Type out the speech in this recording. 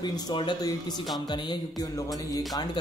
Installed है तो ये किसी काम का नहीं है, क्योंकि उन लोगों ने ये कांड कर।